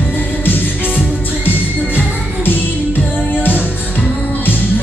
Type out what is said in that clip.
알 수 없죠. 녹아내리는 걸요.